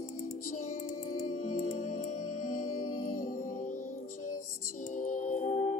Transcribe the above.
Changes too.